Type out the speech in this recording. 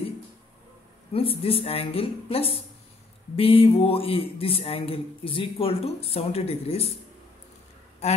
Means this angle plus BOE, this angle is equal to 70 degrees.